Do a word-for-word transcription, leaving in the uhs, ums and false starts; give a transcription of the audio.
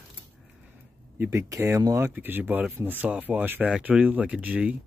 Your big cam lock because you bought it from the soft wash factory like a G.